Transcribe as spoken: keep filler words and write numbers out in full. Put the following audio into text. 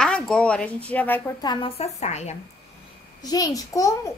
Agora, a gente já vai cortar a nossa saia. Gente, como